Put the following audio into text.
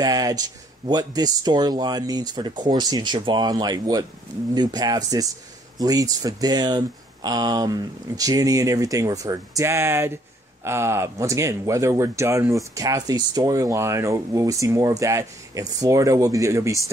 Badge, what this storyline means for DeCourcy and Siobhan, like what new paths this leads for them. Jenny and everything with her dad. Once again, whether we're done with Kathy's storyline or will we see more of that in Florida, there'll be